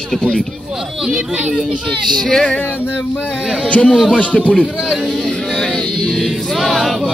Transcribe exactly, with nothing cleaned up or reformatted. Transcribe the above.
Політику? Не буду я нічого. Ще не вмер. В чому ви бачите політику?